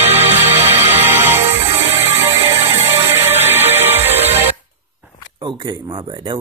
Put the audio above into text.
Okay, my bad. That